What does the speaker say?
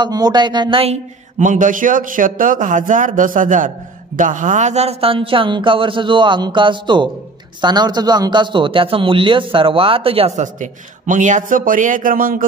मोठा आहे का? नाही. मग दशक, शतक, हजार, 10,000, 10,000 स्थानच्या अंकावरचा जो अंक असतो, स्थानावरचा जो अंक असतो त्याचं मूल्य सर्वात जास्त असते. मग याचं पर्याय क्रमांक.